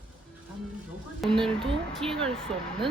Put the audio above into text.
오늘도 피해갈 수 없는.